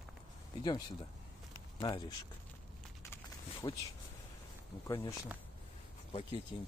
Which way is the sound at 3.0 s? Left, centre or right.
Centre.